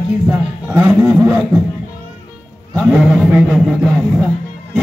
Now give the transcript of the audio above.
Giza. And if you are afraid of the dark. Giza.